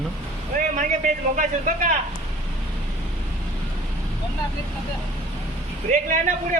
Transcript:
ओय, मागे पेज मोकाशील बघ का. ब्रेक लाय ना पुढे.